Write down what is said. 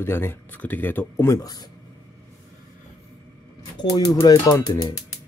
れではね、作っていきたいと思います。こういうフライパンってね、